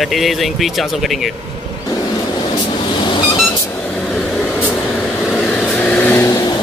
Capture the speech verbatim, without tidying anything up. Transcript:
That there is an increased chance of getting it.